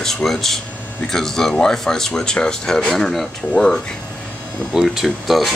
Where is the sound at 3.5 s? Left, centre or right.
Centre.